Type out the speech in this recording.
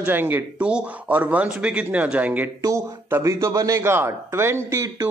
जाएंगे 2 और वंस भी कितने आ जाएंगे 2, तभी तो बनेगा 22।